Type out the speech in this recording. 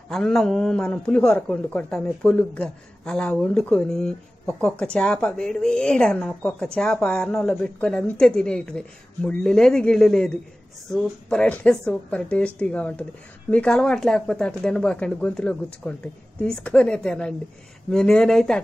అన్నము మనం పులిహోరకు వండుకుంటామే పొలుగ్గా, అలా వండుకొని ఒక్కొక్క చేప వేడి వేడి అన్నం ఒక్కొక్క చేప అన్నంలో పెట్టుకొని అంతే తినేయటమే. ముళ్ళు లేదు గిళ్ళు లేదు, సూపర్ అంటే సూపర్ టేస్టీగా ఉంటుంది. మీకు అలవాటు లేకపోతే అటు తినబాకండి, గొంతులో గుచ్చుకుంటాయి, తీసుకొనే తినండి. నేనైతే.